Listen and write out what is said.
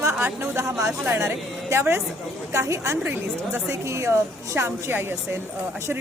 8, 9, 10 मार्चला येणार आहे, त्यावेळेस काही अनरिलीज, जसे की श्यामची आई असेल, असे.